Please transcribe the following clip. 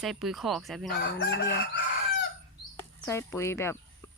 ใส่ปุ๋ยคอกจ้ะพี่น้องมันยูเรีย ใส่ปุ๋ยแบบ